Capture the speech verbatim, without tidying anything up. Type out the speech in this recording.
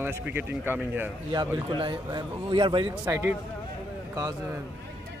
Bangladesh cricket team coming here. Yeah, बिल्कुल, we are very excited because.